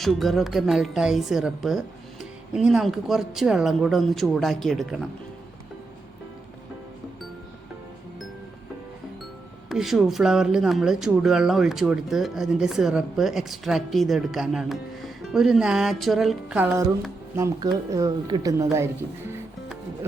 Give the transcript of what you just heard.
ഷുഗറൊക്കെ മെൽട്ടായി സിറപ്പ്. ഇനി നമുക്ക് കുറച്ച് വെള്ളം കൂടെ ഒന്ന് ചൂടാക്കിയെടുക്കണം. ഈ ഷൂ ഫ്ലവറിൽ നമ്മൾ ചൂടുവെള്ളം ഒഴിച്ചു കൊടുത്ത് അതിന്റെ സിറപ്പ് എക്സ്ട്രാക്റ്റ് ചെയ്തെടുക്കാനാണ്. ഒരു നാച്ചുറൽ കളറും നമുക്ക് കിട്ടുന്നതായിരിക്കും.